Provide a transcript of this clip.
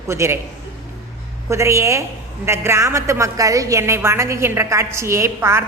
குதிரை. குதிரையே, இந்த கிராமத்து மக்கள் என்னை வணங்குகின்ற காட்சியை.